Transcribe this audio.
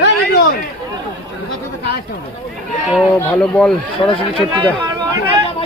ও ভালো বল, সরাসরি ছোট্টুদা।